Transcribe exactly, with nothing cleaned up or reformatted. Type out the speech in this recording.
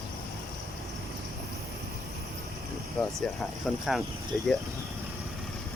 ก็เสียหายค่อนข้างจะเยอะนะครับ